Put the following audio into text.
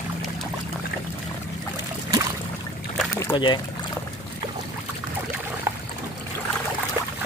Rất là vàng.